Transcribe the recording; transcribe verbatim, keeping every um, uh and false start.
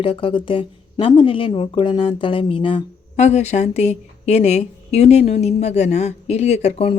ಬಿಡೋಕ್ಕಾಗುತ್ತೆ, ನಮ್ಮನೇಲೇ ನೋಡ್ಕೊಳ್ಳೋಣ ಅಂತಾಳೆ ಮೀನಾ. ಆಗ ಶಾಂತಿ, ಏನೇ ಇವನೇನು ನಿನ್ನ ಮಗನ ಇಲ್ಲಿಗೆ ಕರ್ಕೊಂಡು.